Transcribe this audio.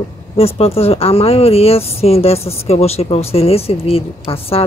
Minhas plantas, a maioria, assim, dessas que eu mostrei pra vocês nesse vídeo passado,